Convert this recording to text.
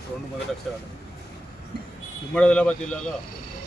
రెండు మొదటి అక్షరాలు. ఉమ్మడి ఆదిలాబాద్ జిల్లాలో.